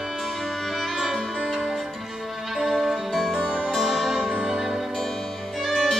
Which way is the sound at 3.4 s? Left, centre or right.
Right.